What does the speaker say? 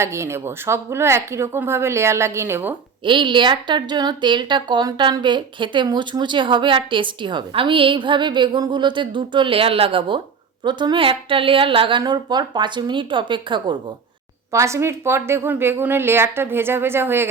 লাগিয়ে নেব। সবগুলো একই রকমভাবে লেয়ার লাগিয়ে নেব। এই লেয়ারটার জন্য তেলটা কম টানবে, খেতে মুচমুচে হবে আর টেস্টি হবে। আমি এইভাবে বেগুনগুলোতে দুটো লেয়ার লাগাবো। প্রথমে একটা লেয়ার লাগানোর পর 5 মিনিট অপেক্ষা করব। 5 মিনিট পর দেখুন বেগুনের লেয়ারটা ভেজা ভেজা হয়ে।